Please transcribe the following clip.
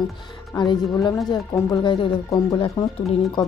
আর এই যে বললাম না যে আর কম্বল গায়ে দিয়ে, কম্বল এখনও তুলিনি।